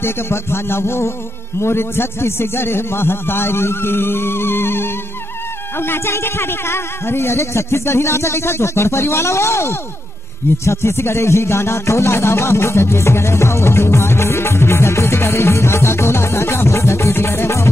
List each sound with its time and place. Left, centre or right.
0.0 s music: left
1.6 s a man's voice: left
5.8 s music: left